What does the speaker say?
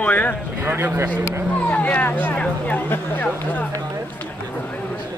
Mooi, hè? Die wou die ook weg doen, hè? Ja.